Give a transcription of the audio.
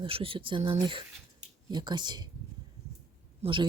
Але щось оце на них якась, може,